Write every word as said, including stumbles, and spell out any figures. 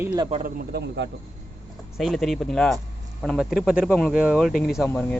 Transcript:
சைடில் படுறது மட்டும் தான் உங்களுக்கு காட்டும். சைடில் தெரியுது பார்த்தீங்களா? இப்போ நம்ம திருப்ப திருப்ப உங்களுக்கு வோல்ட் இன்க்ரீஸ் ஆகும் பாருங்க.